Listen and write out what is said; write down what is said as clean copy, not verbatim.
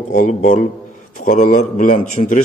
Olib borilib, fuqarolar bilan tushuntirish.